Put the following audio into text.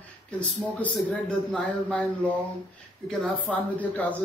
You can smoke a cigarette that's 9 mile long. You can have fun with your cousins.